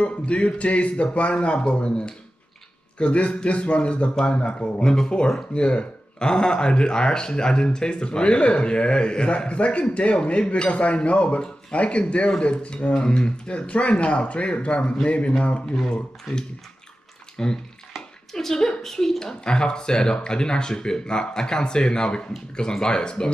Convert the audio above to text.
Do you taste the pineapple in it? Because this one is the pineapple one. Number 4? Yeah. I did. I didn't taste the pineapple. Really? Yeah. Because I can tell, maybe because I know, but I can tell that. Yeah, try now. Try. Maybe now you will taste it. It's a bit sweeter. I have to say, I didn't actually feel it. I can't say it now because I'm biased, but.